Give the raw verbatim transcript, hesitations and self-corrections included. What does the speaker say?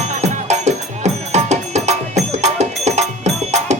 நான்.